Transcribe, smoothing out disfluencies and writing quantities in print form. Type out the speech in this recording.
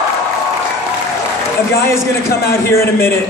A guy is going to come out here in a minute.